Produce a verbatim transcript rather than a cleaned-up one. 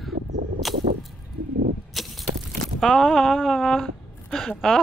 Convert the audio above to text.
Ah! Ah!